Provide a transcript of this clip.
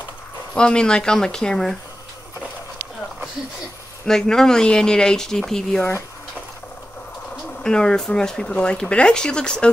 Well, I mean, like on the camera. Oh. Like, normally you need a HD PVR in order for most people to like it, but it actually looks